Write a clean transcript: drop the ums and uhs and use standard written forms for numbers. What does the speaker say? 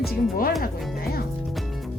지금 뭘 하고 있나요?